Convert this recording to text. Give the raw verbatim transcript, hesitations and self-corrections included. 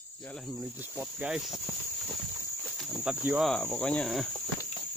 Jalan menuju spot guys. Mantap jiwa pokoknya.